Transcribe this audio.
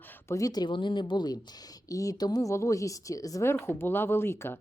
Повітрі вони не були. І тому вологість зверху була велика.